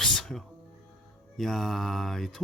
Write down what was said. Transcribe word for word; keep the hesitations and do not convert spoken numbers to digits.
있어요. 야, 이.